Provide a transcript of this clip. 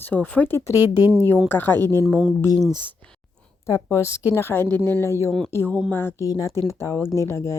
So, 43 din yung kakainin mong beans. Tapos, kinakain din nila yung ihomaki na tinatawag nila, guys.